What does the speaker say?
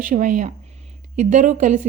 శివయ్య. ఇద్దరూ కలిసి.